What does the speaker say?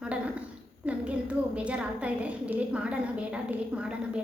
ನೋಡೋಣ, ನನಗಂತೂ ಬೇಜಾರಾಗ್ತಾ ಇದೆ. ಡಿಲೀಟ್ ಮಾಡೋಣ ಬೇಡ, ಡಿಲೀಟ್ ಮಾಡೋಣ ಬೇಡ.